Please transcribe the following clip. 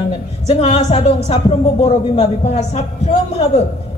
जोंहा आसा दं साफ्रोमबो बर' बिमा बिफाहा साफ्रोमहाबो।